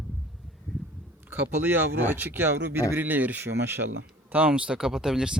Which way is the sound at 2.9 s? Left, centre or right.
Right.